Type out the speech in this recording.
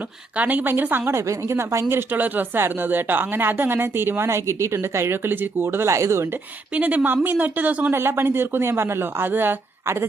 കാരണം എനിക്ക് ഭയങ്കര സങ്കടമായി, എനിക്ക് ഭയങ്കര ഇഷ്ടമുള്ള ഡ്രസ്സായിരുന്നു അത് കേട്ടോ. അങ്ങനെ അതങ്ങനെ തീരുമാനമായി കിട്ടിയിട്ടുണ്ട്, കഴുകൽ ഇച്ചിരി കൂടുതലായതുകൊണ്ട്. പിന്നെ ഇത് മമ്മി ഇന്ന് ഒറ്റ ദിവസം കൊണ്ട് എല്ലാ പണിയും തീർക്കുമെന്ന് ഞാൻ പറഞ്ഞല്ലോ. അത് അടുത്ത.